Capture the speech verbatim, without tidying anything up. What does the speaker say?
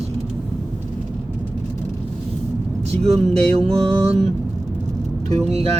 지금 내용은 도영이가.